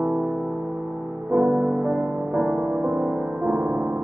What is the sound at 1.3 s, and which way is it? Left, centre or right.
Music, centre.